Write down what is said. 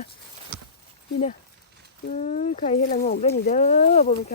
นี่นะ เอ้ยไข่เห็ดละโงกเด้อนี่เด้อบ่เป็นไข